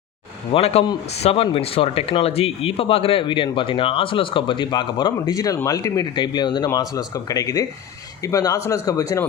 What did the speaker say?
வணக்கம், 7 Winstar technology. இப்போ பார்க்குற வீடியோன்னு பார்த்தீங்கன்னா ஆசிலோஸ்கோப் பற்றி பார்க்க போகிறோம். டிஜிட்டல் மல்டிமீட்டர் டைப்லேயே வந்து நம்ம ஆசிலோஸ்கோப் கிடைக்குது. இப்போ அந்த ஆசிலோஸ்கோப் வச்சு நம்ம